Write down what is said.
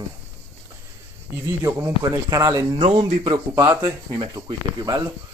I video comunque nel canale, non vi preoccupate, mi metto qui che è più bello.